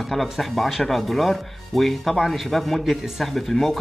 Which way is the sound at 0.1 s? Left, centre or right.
Centre.